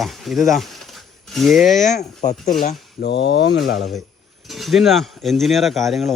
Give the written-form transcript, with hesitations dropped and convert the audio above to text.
ഇതാ 7-10 ലോങ്ങുള്ള അളവ്. ഇതിന്റെ എഞ്ചിനീയറെ കാര്യങ്ങളോ.